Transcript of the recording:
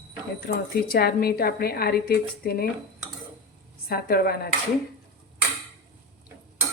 3થી 4 minute આપણે આ રીતે જ તેને સાતળવાના છે.